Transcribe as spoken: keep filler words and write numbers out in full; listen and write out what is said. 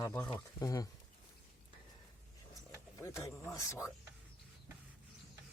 Наоборот. Угу. Вытрем насухо.